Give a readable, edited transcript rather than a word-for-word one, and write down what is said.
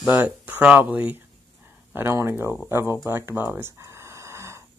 But probably, I don't want to go ever back to Bobby's.